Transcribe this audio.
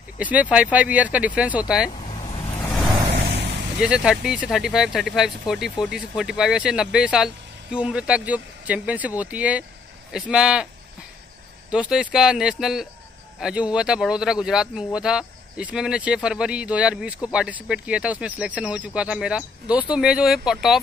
इसमें 5-5 ईयर्स का डिफरेंस होता है, जैसे 30 से 35, 35 से 40, 40 से 45, ऐसे 90 साल की उम्र तक जो चैंपियनशिप होती है। इसमें दोस्तों इसका नेशनल जो हुआ था बड़ोदरा गुजरात में हुआ था। इसमें मैंने 6 फरवरी 2020 को पार्टिसिपेट किया था, उसमें सिलेक्शन हो चुका था मेरा। दोस्तों मैं जो है टॉप।